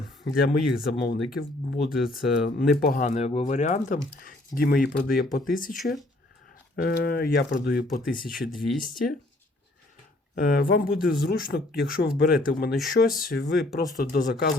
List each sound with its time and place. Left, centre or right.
0.3 s speech: left
5.8 s speech: centre
6.8 s speech: left
8.5 s speech: centre
10.3 s speech: left